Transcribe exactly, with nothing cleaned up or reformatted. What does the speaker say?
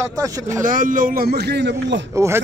تسعطاش. لا لا والله ما كاينه بالله. وهاد.